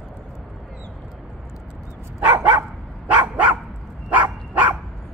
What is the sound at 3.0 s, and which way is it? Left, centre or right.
Dog, centre.